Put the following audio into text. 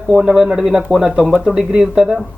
ಕೋನಗಳ ನಡುವಿನ ಕೋನ 90 ಡಿಗ್ರಿ ಇರ್ತದ.